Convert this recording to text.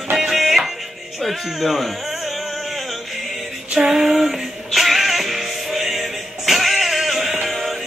What you doing? Drowning.